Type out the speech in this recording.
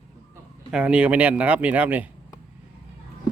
นี่ก็ไม่แน่นนะครับนี่นะครับนี่